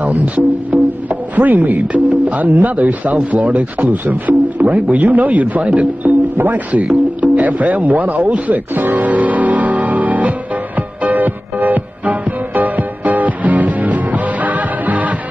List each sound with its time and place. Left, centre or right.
0.0 s speech: right
4.7 s speech: right
6.3 s speech: right
6.7 s speech: right
8.9 s music: right